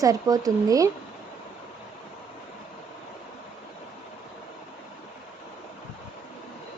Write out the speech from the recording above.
సరిపోతుంది.